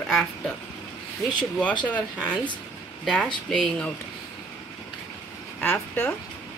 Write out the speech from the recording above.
After. We should wash our hands dash playing out. After.